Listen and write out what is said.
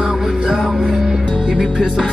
Without me. You be pissed I'm.